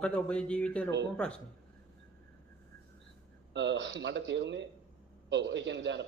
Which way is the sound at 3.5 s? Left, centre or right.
Right.